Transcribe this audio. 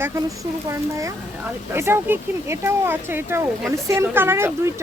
দেখানো শুরু করেন ভাইয়া। এটাও কি এটাও আছে, এটাও মানে সেম কালারের দুইটা।